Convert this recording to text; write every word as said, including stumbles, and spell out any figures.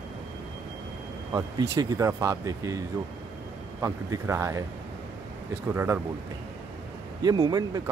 और पीछे की तरफ आप देखिए जो पंख दिख रहा है, इसको रडर बोलते हैं। ये मूवमेंट में।